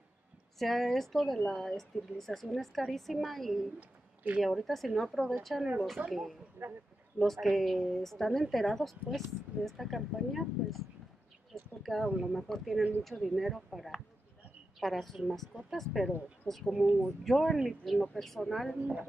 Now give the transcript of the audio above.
O sea, esto de la esterilización es carísima y ahorita si no aprovechan los que están enterados pues de esta campaña, pues es porque a lo mejor tienen mucho dinero para sus mascotas, pero pues como yo en lo personal.